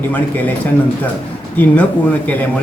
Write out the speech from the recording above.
Demand केल्याच्या नंतर ती न पूर्ण केल्यामुळे.